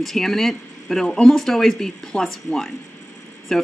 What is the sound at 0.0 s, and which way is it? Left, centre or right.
Speech, centre.